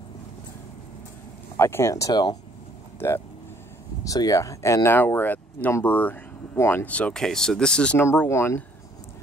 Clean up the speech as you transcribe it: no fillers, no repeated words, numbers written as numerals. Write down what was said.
I can't tell that. So yeah, and now we're at number 1. So okay, so this is number 1.